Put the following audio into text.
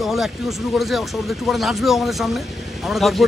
ভালো অ্যাক্টিংও শুরু করেছে, একটু পরে নাচবেও আমাদের সামনে, আমরা দেখবো।